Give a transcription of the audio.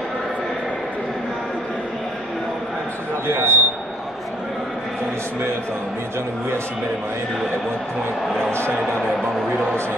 Yes. Jonnu Smith, me and Jonnu, we actually met in Miami at one point when I was training down there at Bomberitos, and